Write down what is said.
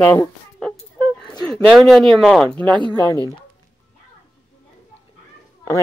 No. Never do that to your mom. Do not get grounded. Okay.